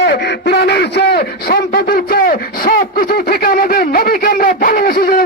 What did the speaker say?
প্রাণের চেয়ে, সম্পদের চেয়ে, সব কিছু থেকে আমাদের নবীকে আমরা ভালোবেসে।